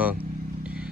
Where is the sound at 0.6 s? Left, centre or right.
Centre.